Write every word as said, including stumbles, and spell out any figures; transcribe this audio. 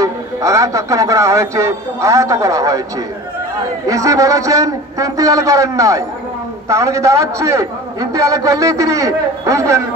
আঘাত আক্রমণ করা হয়েছে, আহত করা হয়েছে। ইসি বলেছেন ইন্তেকাল করেন নাই, তাহলে কি দাঁড়াচ্ছে? ইন্তেকাল করলেই তিনি বুঝবেন।